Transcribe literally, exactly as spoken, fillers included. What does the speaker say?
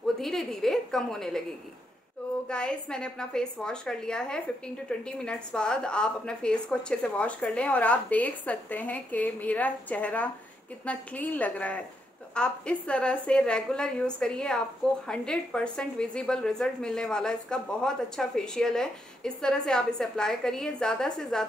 वो धीरे धीरे कम होने लगेगी। तो गाइस, मैंने अपना फेस वॉश कर लिया है। Fifteen to twenty minutes बाद आप अपना फेस को अच्छे से वॉश कर लें और आप देख सकते हैं कि मेरा चेहरा कितना क्लीन लग रहा है। तो आप इस तरह से रेगुलर यूज़ करिए, आपको hundred percent visible result मिलने वाला है। इसका बहुत अच्छा फेशियल है। इस तरह से आप इसे अप्लाई करिए, ज़्यादा से ज़्यादा।